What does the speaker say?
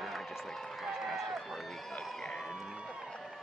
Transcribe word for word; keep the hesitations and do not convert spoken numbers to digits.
Then I just like crossed paths with Harley again.